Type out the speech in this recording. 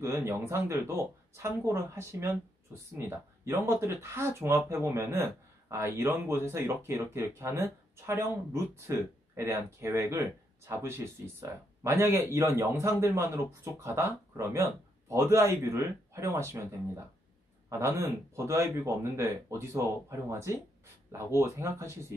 영상들도 참고를 하시면 좋습니다. 이런 것들을 다 종합해 보면은 아, 이런 곳에서 이렇게 이렇게 이렇게 하는 촬영 루트에 대한 계획을 잡으실 수 있어요. 만약에 이런 영상들만으로 부족하다? 그러면 bird eye view를 활용하시면 됩니다. 아, 나는 bird eye view가 없는데 어디서 활용하지? 라고 생각하실 수